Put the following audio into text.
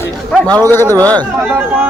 ভালো দেখে দেবে। হ্যাঁ।